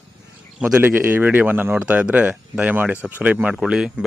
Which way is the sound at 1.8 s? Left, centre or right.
Right.